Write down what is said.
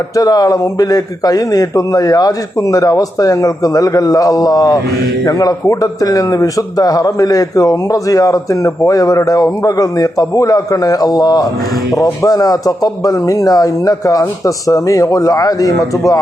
മറ്റൊരാളെ മുമ്പിലേക്ക് കൈ നീട്ടുന്ന യാചിക്കുന്നൊരവസ്ഥ ഞങ്ങൾക്ക് നൽകല്ല അല്ലാ. ഞങ്ങളെ കൂട്ടത്തിൽ നിന്ന് വിശുദ്ധ ഹറമിലേക്ക് ഉംറ സിയാറത്തിന് പോയവരുടെ ഉംറകൾ നീ കബൂലാക്കണേ അല്ലാ. റബ്ബന തഖബ്ബൽ മിന്നാ ഇന്നക അൻത സമീഉൽ അലീം. തുബ്.